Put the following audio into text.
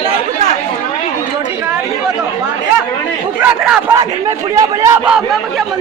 रोटी काट दी वो तो। ऊपर करा अपना घर में पुड़िया बढ़िया।